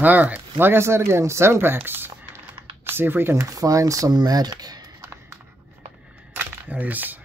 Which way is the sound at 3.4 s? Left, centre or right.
Right.